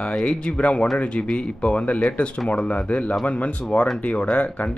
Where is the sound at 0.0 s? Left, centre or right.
Left.